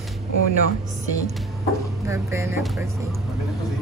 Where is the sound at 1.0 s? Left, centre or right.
Right.